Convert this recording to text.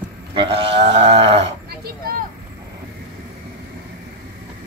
Nachito.